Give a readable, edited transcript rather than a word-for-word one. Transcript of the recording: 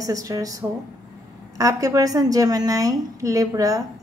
Sisters हो। आपके person Gemini, Libra,